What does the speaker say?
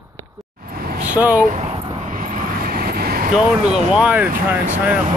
So, going to the Y to try and sign up.